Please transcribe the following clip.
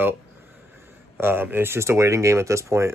It's just a waiting game at this point.